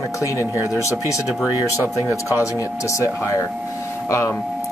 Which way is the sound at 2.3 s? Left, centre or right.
Left.